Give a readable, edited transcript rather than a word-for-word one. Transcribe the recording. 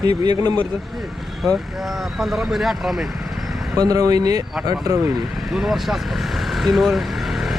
ही एक नंबरचं हा. 15 महिने, 18 महिने. 15 महिने, 18 महिने. 2 वर्ष आसपास. 3 वर.